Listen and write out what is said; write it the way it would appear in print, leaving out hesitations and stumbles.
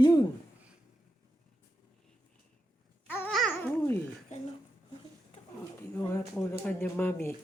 Yun. Uy. Kinuha po ng kanyang mami.